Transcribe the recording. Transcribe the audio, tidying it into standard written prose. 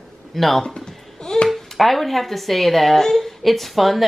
No. I would have to say that it's fun that